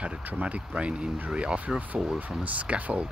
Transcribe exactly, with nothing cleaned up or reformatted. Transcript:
Had a traumatic brain injury after a fall from a scaffold.